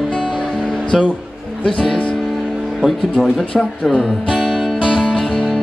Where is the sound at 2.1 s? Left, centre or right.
Centre.